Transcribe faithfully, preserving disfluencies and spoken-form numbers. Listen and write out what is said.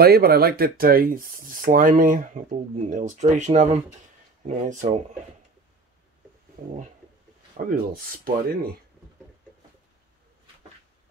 But I liked it. Uh, he's slimy, little illustration of him. Anyway, so, ugly little spud, isn't he?